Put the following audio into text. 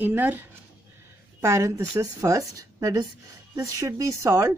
Inner parenthesis first, that is, this should be solved.